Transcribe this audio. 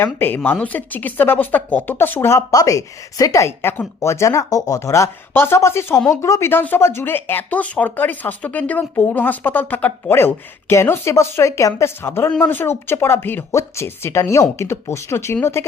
ক্যাম্পে মানুষের চিকিৎসা ব্যবস্থা কতটা সুরাহা পাবে সেটাই এখন অজানা ও অধরা। পাশাপাশি সমগ্র বিধানসভা জুড়ে এত সরকারি স্বাস্থ্যকেন্দ্র এবং পৌর হাসপাতাল থাকার পরেও কেন সেবাশ্রয় ক্যাম্পে সাধারণ মানুষের উপচে পড়া ভিড় হচ্ছে সেটা নিয়েও কিন্তু প্রশ্নচিহ্ন থেকে।